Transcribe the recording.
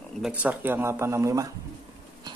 Black Shark yang 865.